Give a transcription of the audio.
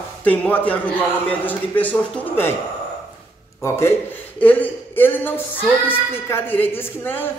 Tem moto e ajudou uma meia dúzia de pessoas, tudo bem. Ok? Ele não soube explicar direito, disse que não.